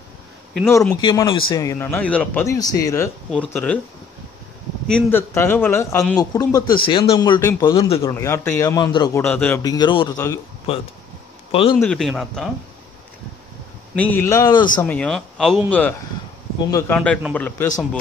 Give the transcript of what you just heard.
இன்னொரு முக்கியமான விஷயம் என்னென்னா, இதில் பதிவு செய்கிற ஒருத்தர் இந்த தகவலை அவங்க குடும்பத்தை சேர்ந்தவங்கள்ட்டையும் பகிர்ந்துக்கிறணும். யார்கிட்டையும் ஏமாந்துடக்கூடாது அப்படிங்கிற ஒரு பகிர்ந்துக்கிட்டிங்கன்னா தான் நீங்கள் இல்லாத சமயம் அவங்க உங்கள் கான்டாக்ட் நம்பரில் பேசும்போது.